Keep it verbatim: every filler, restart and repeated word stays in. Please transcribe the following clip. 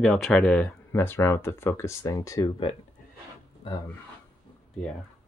Maybe I'll try to mess around with the focus thing too, but um, yeah.